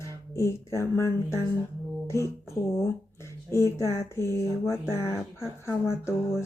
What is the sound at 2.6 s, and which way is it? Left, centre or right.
Speech, left.